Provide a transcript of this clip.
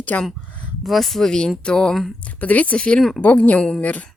Дітям благословінь, то подивіться фільм «Бог не умер».